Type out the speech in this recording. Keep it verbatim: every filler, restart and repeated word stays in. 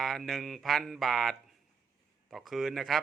หนึ่งพัน บาท ต่อคืนนะครับ